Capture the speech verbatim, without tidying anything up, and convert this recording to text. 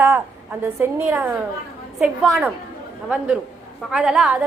அந்த செந்நிறம் செவ்வானம் வந்துடும். அதெல்லாம்.